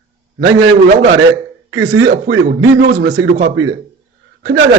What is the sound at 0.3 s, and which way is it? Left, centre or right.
Speech, right.